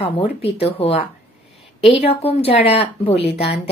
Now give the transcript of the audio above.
সমর্পিত হওয়া। এই রকম যারা বলিদান।